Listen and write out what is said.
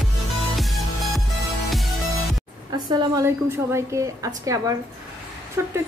আসসালামু আলাইকুম সবাইকে। আজকে আবার ছোট্ট।